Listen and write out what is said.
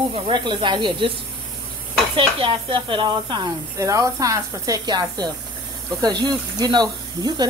Moving reckless out here. Just protect yourself at all times. At all times, protect yourself. Because you know, you could